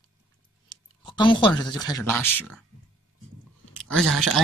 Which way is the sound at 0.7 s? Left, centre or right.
Centre.